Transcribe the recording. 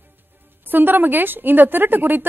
சுந்தரமகேஷ், இந்த திருட்டு குறித்து